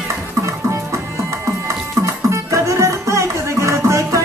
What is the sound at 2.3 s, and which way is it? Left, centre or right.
Music, right.